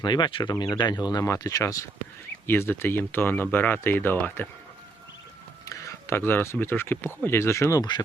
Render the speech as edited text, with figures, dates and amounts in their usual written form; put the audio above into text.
І вечором, і на день, головне мати час їздити їм то набирати і давати. Так, зараз собі трошки походять, зажену, бо ще.